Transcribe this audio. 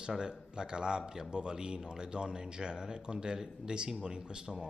La Calabria, Bovalino, le donne in genere, con dei simboli in questo modo.